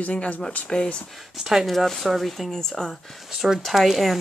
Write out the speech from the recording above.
Using as much space. Just tighten it up so everything is stored tight and